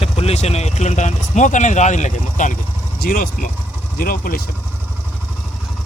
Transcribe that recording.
Pollution ఎట్లుంటుంది అంటే smoke అనేది రాదు ఇళ్ళకి మొత్తానికి. Zero smoke, zero pollution.